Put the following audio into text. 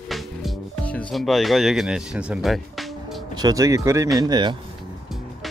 신선바위가 여기네. 신선바위. 저저기 그림이 있네요.